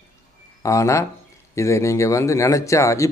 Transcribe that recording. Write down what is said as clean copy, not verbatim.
ஆனால் இதை நீங்கள் வந்து நினச்சா.